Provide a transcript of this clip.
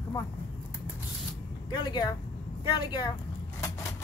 Come on. Girly girl. Girly girl.